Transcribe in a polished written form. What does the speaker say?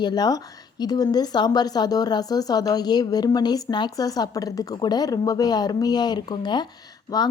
இது வந்து சாம்பார் சாதம், ரசம் சாதம், ஏன் வெறுமனே ஸ்நாக்ஸாக சாப்பிட்றதுக்கு கூட ரொம்பவே அருமையாக இருக்குங்க. வாங்க.